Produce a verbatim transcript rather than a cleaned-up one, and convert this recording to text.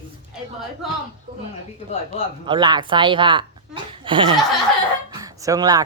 ไอ้บอยพ่อม อืมพี่ก็บ่อยพ่อ เอาหลากใส่พระ ทรงหลาก